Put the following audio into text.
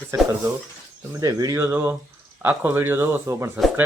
કરજો. તમે જે વીડિયો જોવો, આખો વીડિયો જોવો છો પણ સબસ્ક્રાઈબ.